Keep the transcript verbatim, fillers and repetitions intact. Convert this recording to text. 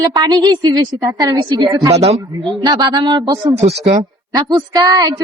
পানি খেয়েছি বেশি, তাছাড়া বেশি কিছু খাই। বাদাম? না, বাদাম আমার পছন্দ। ফুচকা? না, ফুচকা।